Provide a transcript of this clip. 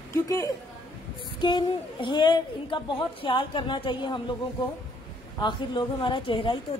क्योंकि skin, hair, इनका बहुत ख्याल करना चाहिए हम लोगों को। आखिर लोग हमारा चेहरा ही तो।